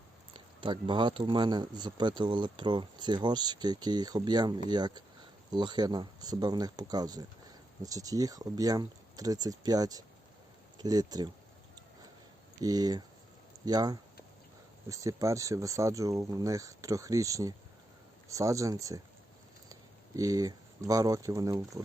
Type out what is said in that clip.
Так, багато в мене запитували про ці горщики, який їх об'єм і як лохина себе в них показує. Значить, їх об'єм 35 літрів. І я ось ці перші висаджував в них трьохрічні саджанці. І 2 роки вони.